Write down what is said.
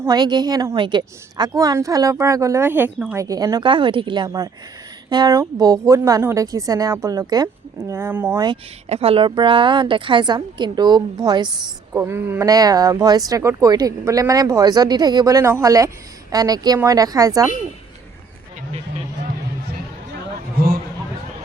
নহয়গৈহে নহয়গৈ, আকৌ আনফালৰ পৰা গ'লেও শেষ নহয়গৈ, এনেকুৱা হৈ থাকিলে আমাৰ। সেই আৰু বহুত মানুহ দেখিছেনে আপোনালোকে? মই এফালৰ পৰা দেখাই যাম, কিন্তু ভইচ মানে ভইচ ৰেকৰ্ড কৰি থাকিবলৈ, মানে ভইচত দি থাকিবলৈ নহ'লে এনেকৈ মই দেখাই যাম। য'ত।